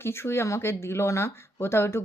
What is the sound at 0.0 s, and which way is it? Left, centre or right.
Speech, left.